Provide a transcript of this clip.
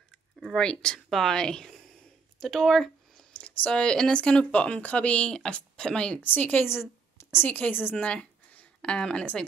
Right by the door. So in this kind of bottom cubby, I've put my suitcases in there, and it's like